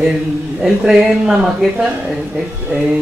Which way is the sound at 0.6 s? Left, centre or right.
Centre.